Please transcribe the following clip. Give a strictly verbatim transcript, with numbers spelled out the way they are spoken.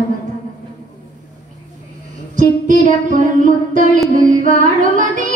ചിത്തിര പൊന്മുത്തൊളിവിൽ വാഴുമതി.